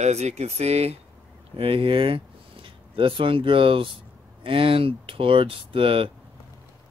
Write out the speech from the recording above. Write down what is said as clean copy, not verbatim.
As you can see right here, this one grows in towards the